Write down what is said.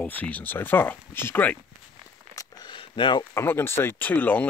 Whole season so far, which is great. Now, I'm not going to say too long.